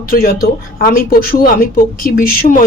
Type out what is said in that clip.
যত, আমি পশু আমি পক্ষী বিশ্বময়।